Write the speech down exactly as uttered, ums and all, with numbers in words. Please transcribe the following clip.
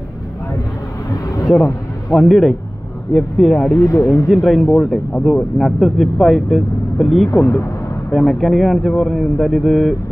ചേട്ടാ, വണ്ടിയുടെ എഫ് സിയുടെ അടിയിൽ എൻജിൻ ട്രെയിൻ ബോൾട്ടേ അത് നട്ട് സ്ലിപ്പായിട്ട് ഇപ്പോൾ ലീക്കുണ്ട്. അപ്പോൾ ഞാൻ മെക്കാനിക്ക് കാണിച്ചപ്പോൾ പറഞ്ഞു എന്തായാലും ഇത്.